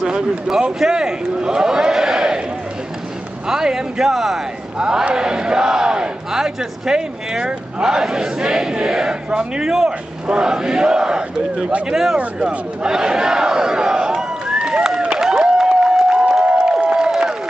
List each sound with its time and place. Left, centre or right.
0.0 s a man's voice: centre
3.4 s battle cry: centre
4.7 s battle cry: centre
15.1 s a sound: centre
16.4 s crowd: right